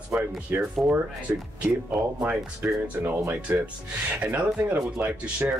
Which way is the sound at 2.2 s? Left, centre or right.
Centre.